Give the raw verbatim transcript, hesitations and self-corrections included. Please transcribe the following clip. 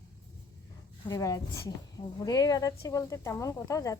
ঘুরে বেড়াচ্ছি। ঘুরে বেড়াচ্ছি বলতে তেমন কোথাও যাচ্ছি।